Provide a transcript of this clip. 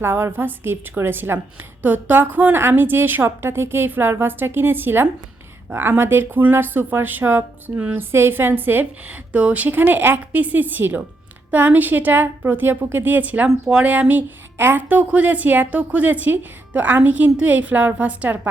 Flower vase gift করেছিলাম। তো তখন আমি যে শপটা থেকে এই ফ্লাওয়ার ভাসটা কিনেছিলাম, আমাদের খুলনার super shop safe and save, তো সেখানে এক পিসই ছিল। তো আমি সেটা প্রতি আপুকে দিয়েছিলাম। পরে আমি এত খুঁজেছি এত খুঁজেছি, তো আমি কিন্তু এই ফ্লাওয়ার ভাসটা আর